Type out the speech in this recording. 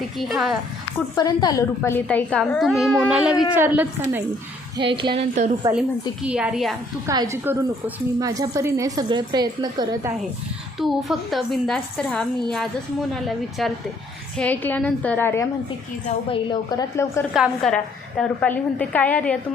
की हा, कुठपर्यंत आलं रुपाली ताई काम? तुम्ही मोनाला विचारलं का नाही? हे ऐकल्यानंतर रुपाली म्हणते की आर्या, तू काळजी करू नकोस, मी माझ्या परीने सगळे प्रयत्न करत आहे, तू फक्त बिंदास्त राहा, मी आजच मोनाला विचारते. हे ऐकल्यानंतर आर्या म्हणते की जाऊ बाई, लवकरात लवकर काम करा. त्या रुपाली म्हणते, काय आर्या, तू?